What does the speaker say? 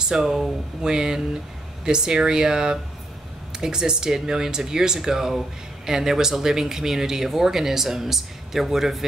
So when this area existed millions of years ago and there was a living community of organisms, there would have